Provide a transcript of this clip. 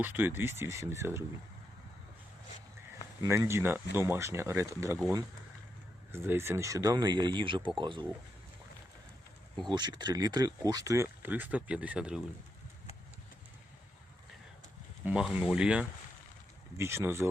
Коштує 280 гривень. Нандіна домашня Red Dragon. Здається, нещодавно я її вже показував. Горщик 3 літри коштує 350 гривень. Магнолія вічно.